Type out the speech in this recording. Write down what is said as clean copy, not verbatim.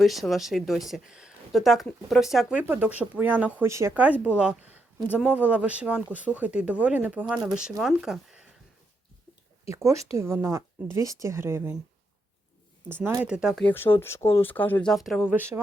Вишила ще й досі. То так, про всяк випадок, щоб Уяна хоч якась була, замовила вишиванку. Слухайте, і доволі непогана вишиванка. І коштує вона 200 гривень. Знаєте, так, якщо от в школу скажуть, завтра ви вишиванку.